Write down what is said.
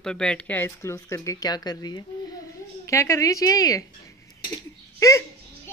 पर बैठ के आईज क्लोज करके क्या कर रही है, क्या कर रही है चिया ये?